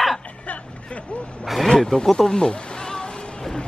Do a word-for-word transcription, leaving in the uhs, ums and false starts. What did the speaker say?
え、どこ飛んの？